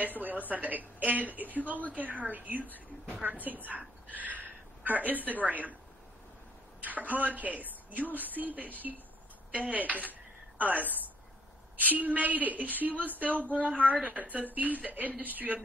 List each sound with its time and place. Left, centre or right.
0.0 s a sound: right
0.5 s a woman's voice: right
6.8 s a woman's voice: right